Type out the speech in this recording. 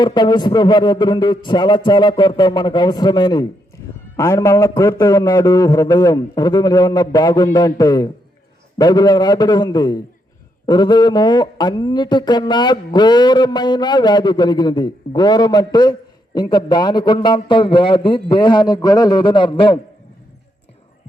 కోరుతాం యేసు ప్రభు వారి ఎదురుండి చాలా చాలా కోరుతాం, మనకు అవసరమైనవి. ఆయన మనల్ని కోరుతూ ఉన్నాడు. హృదయంలో ఏమన్నా బాగుందంటే బైబిల్లో రాయబడి ఉంది, హృదయము అన్నిటికన్నా ఘోరమైన వ్యాధి కలిగినది. ఘోరం అంటే ఇంకా దానికి ఉన్నంత వ్యాధి దేహానికి కూడా లేదని అర్థం.